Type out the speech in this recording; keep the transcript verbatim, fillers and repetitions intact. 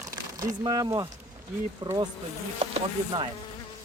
Візьмемо і просто їх об'єднаємо.